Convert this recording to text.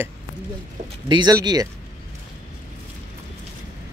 Diesel की है।